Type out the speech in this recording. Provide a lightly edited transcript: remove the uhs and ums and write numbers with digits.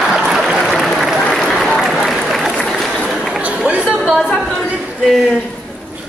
O yüzden bazen böyle.